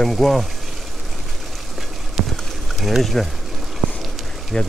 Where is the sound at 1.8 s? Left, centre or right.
Centre.